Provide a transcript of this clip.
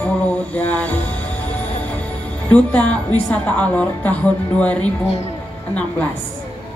Dan Duta Wisata Alor tahun 2016.